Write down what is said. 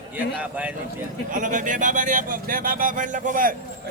એક આ ભાઈની બે. હાલો ભાઈ, બે બાબાની આપો, બે બાબા ભાઈ લખો ભાઈ.